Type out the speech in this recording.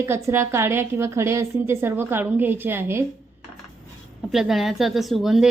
कचरा, काड्या किंवा खडे असतील ते सर्व काढून घ्यायचे आहेत. आपल्या धण्याचा आता सुगंध.